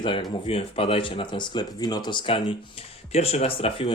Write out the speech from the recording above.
Tak jak mówiłem, wpadajcie na ten sklep Wino Toskanii. Pierwszy raz trafiłem.